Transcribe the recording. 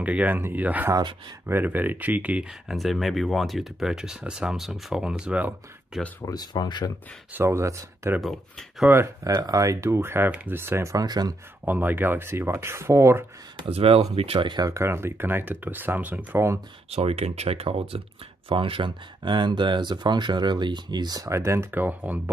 Again, you are very, very cheeky, and they maybe want you to purchase a Samsung phone as well, just for this function. So that's terrible. However, I do have the same function on my Galaxy Watch4 as well, which I have currently connected to a Samsung phone, so you can check out the function, and the function really is identical on